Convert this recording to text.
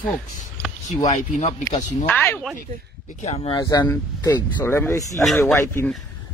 Folks, she wiping up because she know I want the cameras and things. So let me see you wiping.